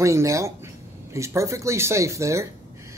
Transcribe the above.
Cleaned out. He's perfectly safe there.